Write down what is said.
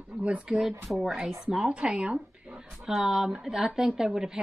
Was good for a small town. I think they would have